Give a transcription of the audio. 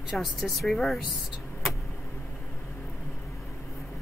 Justice reversed.